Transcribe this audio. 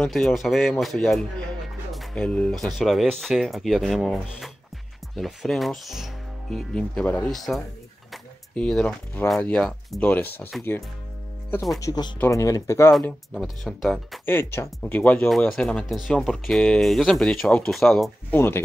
Ya lo sabemos, esto ya el sensor ABS. Aquí ya tenemos de los frenos y limpia parabrisas y de los radiadores. Así que esto pues, chicos, todo el nivel impecable, la mantención está hecha, aunque igual yo voy a hacer la mantención porque yo siempre he dicho, auto usado, uno tiene que